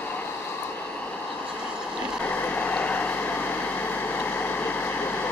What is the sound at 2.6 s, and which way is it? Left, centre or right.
Vehicle, left.